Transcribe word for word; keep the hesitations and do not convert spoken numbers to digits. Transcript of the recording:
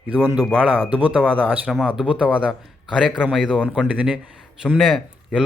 ಇದು ಒಂದು ಭಾಳ ಅದ್ಭುತವಾದ ಆಶ್ರಮ, ಅದ್ಭುತವಾದ ಕಾರ್ಯಕ್ರಮ ಇದು ಅಂದ್ಕೊಂಡಿದ್ದೀನಿ. ಸುಮ್ಮನೆ.